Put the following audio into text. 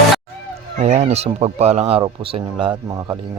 Ayan, isang pagpalang araw po sa inyong lahat, mga kalinga.